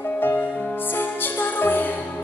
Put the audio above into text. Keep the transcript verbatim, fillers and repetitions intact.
Sen ci daruję.